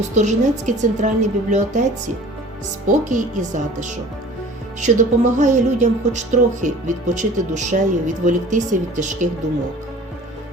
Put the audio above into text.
У Сторожинецькій центральній бібліотеці спокій і затишок, що допомагає людям хоч трохи відпочити душею, відволіктися від тяжких думок.